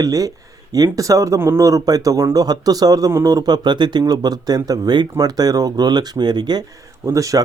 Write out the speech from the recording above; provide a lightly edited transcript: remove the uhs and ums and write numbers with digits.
ಇಲ್ಲಿ 8,300 ರೂಪಾಯಿ ತೊಗೊಂಡು 10,300 ರೂಪಾಯಿ ಪ್ರತಿ ತಿಂಗಳು ಬರುತ್ತೆ ಅಂತ ವೆಯ್ಟ್ ಮಾಡ್ತಾ ಇರೋ ಗೃಹಲಕ್ಷ್ಮಿಯರಿಗೆ ಒಂದು.